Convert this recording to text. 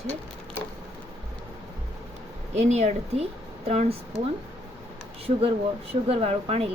છે. એની અડધી 3 સ્પૂન શુગરવાળું પાણી.